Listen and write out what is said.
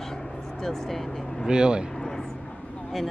Still standing. Really? Yes. And